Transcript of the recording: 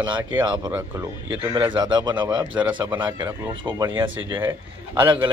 बना के आप रख लो। ये तो मेरा ज़्यादा बना हुआ है, आप ज़रा सा बना के रख लो। उसको बढ़िया से जो है अलग अलग।